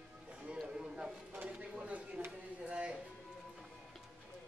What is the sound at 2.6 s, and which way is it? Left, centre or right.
Music, right.